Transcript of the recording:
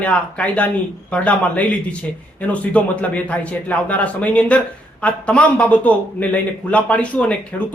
આ કાયદાની ભરડામાં લઈ લીધી છે, એનો સીધો મતલબ એ થાય છે. એટલે આવનારા સમયની અંદર આ તમામ બાબતોને લઈને ખુલ્લા પાડીશું અને ખેડૂતો.